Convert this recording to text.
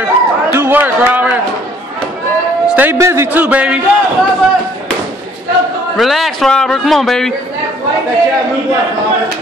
Do work, Robert. Stay busy too, baby. Relax, Robert. Come on, baby. That jab, move left, Robert.